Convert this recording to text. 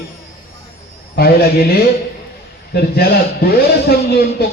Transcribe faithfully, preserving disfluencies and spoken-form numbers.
पाहायला गेले तर ज्याला दोर समजून तो.